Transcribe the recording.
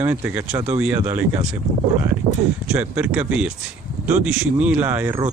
Cacciato via dalle case popolari. Cioè, per capirsi, 12.000 e